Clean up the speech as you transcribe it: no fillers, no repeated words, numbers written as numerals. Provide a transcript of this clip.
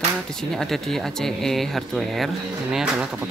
Kita di sini ada di ACE Hardware. Ini adalah toko.